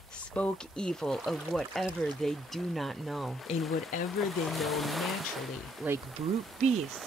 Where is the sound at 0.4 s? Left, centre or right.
Centre.